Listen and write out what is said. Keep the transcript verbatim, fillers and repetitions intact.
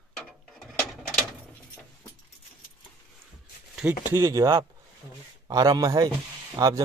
ठीक ठीक है आप आराम में है आप।